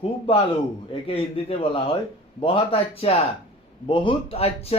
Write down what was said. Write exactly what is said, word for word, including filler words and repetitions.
খুব ভালো, একে হিন্দিতে বলা হয় বহুত আচ্ছা, বহুত আচ্ছা।